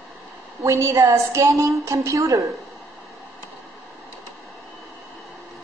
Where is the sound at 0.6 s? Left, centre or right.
Right.